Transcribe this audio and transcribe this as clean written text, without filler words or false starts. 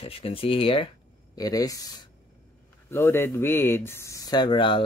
As you can see here, it is loaded with several